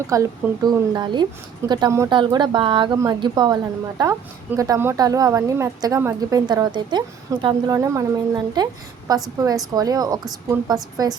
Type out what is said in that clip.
కలుపుకుంటూ ఉండాలి. ఇంకా టమోటాలు కూడా బాగా మగ్గిపోవాలన్నమాట. ఇంకా టమోటాలు అవన్నీ మెత్తగా మగ్గిపోయిన తర్వాత అయితే ఇంకా అందులోనే మనం ఏంటంటే పసుపు వేసుకోవాలి. ఒక స్పూన్ పసుపు.